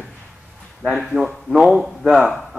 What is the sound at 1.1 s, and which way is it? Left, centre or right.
A man's voice, centre.